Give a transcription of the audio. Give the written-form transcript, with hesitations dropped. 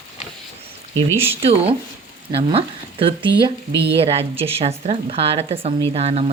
ಇವಿಷ್ಟು ನಮ್ಮ ತೃತೀಯ BA ರಾಜ್ಯಶಾಸ್ತ್ರ, ಭಾರತ ಸಂವಿಧಾನ.